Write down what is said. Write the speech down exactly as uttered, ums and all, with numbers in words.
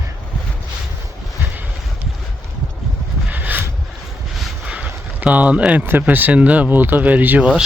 Dağın en tepesinde burada verici var.